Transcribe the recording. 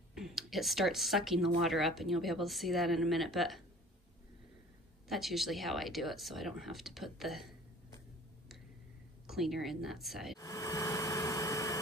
It starts sucking the water up, and you'll be able to see that in a minute, but that's usually how I do it, so I don't have to put the cleaner in that side.